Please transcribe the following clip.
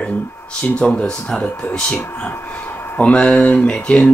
人心中的是他的德性啊。我们每天。